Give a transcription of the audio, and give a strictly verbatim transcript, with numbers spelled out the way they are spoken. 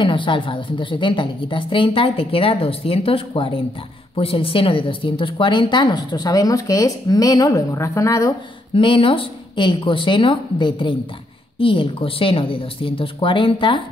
Menos alfa, doscientos setenta le quitas treinta y te queda doscientos cuarenta. Pues el seno de doscientos cuarenta nosotros sabemos que es menos, lo hemos razonado, menos el coseno de treinta. Y el coseno de doscientos cuarenta